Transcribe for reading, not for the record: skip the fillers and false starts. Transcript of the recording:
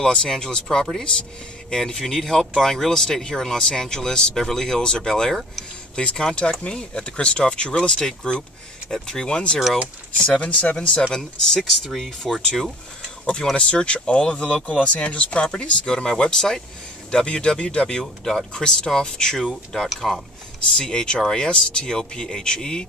Los Angeles properties. And if you need help buying real estate here in Los Angeles, Beverly Hills, or Bel Air, please contact me at the Christophe Choo Real Estate Group at 310-777-6342. Or if you want to search all of the local Los Angeles properties, go to my website, www.christophechoo.com. CHRISTOPHE.